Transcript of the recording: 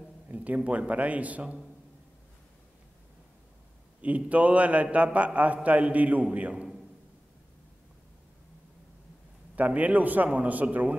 el tiempo del paraíso, y toda la etapa hasta el diluvio. También lo usamos nosotros.